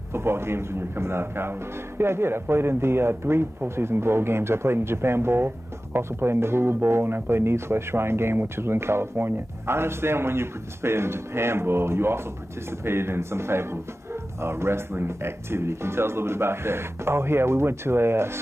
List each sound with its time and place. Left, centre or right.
0.1 s speech: right